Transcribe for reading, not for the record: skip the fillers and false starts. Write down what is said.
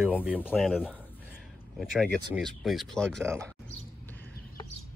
On being planted. I'm gonna try and get some of these plugs out.